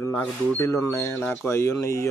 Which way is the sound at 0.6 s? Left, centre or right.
Left.